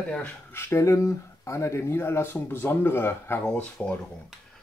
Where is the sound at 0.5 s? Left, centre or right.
Left.